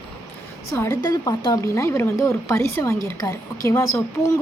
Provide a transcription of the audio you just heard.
So அடுத்தது பார்த்தோம் அப்படின்னா இவர் வந்து ஒரு பரிசு வாங்கியிருக்காரு. ஓகேவா? ஸோ.